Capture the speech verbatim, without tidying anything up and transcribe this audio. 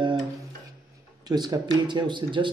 जो इसका पेच है उससे जस्ट।